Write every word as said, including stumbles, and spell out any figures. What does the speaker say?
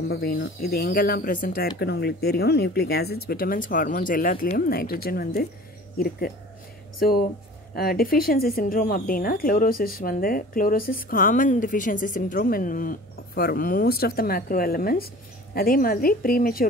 ரொம்ப வேணும். இது எங்கெல்லாம் ப்ரெசென்ட் ஆயிருக்குன்னு உங்களுக்கு தெரியும். Nucleic acids, vitamins, hormones எல்லாத்துலேயும் நைட்ரஜன் வந்து இருக்குது. So deficiency syndrome அப்படின்னா குளோரோசிஸ் வந்து chlorosis common deficiency syndrome in for most of the macro elements. அதே மாதிரி ப்ரீமெச்சூர்.